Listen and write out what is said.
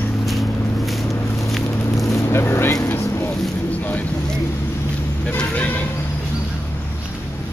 Heavy rain this morning, this night. Heavy raining.